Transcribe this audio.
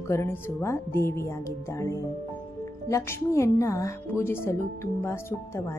ಕರುಣಿಸುವ ದೇವಿಯಾಗಿದ್ದಾಳೆ. ಲಕ್ಷ್ಮಿಯನ್ನು ಪೂಜಿಸಲು ತುಂಬ ಸೂಕ್ತವಾದ.